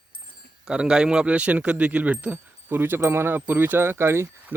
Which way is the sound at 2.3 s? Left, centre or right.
Right.